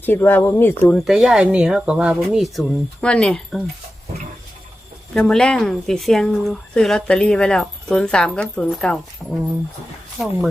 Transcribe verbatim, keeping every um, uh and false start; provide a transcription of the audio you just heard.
คิดว่าบ่มีศูนย์แต่ยายนี่เราก็ว่าบ่มีศูนย์ วันนี้ เออ แล้วมาแรงสิเสี่ยงอยู่ซื้อลอตเตอรี่ไว้แล้วศูนย์สามกับศูนย์เก้า อืมลอง